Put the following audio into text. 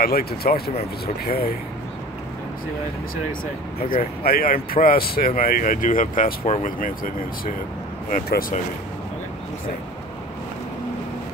I'd like to talk to him if it's okay. Let me see what I can say. Okay. I'm press, and I do have passport with me if they need to see it. And I press ID. Okay, we'll see.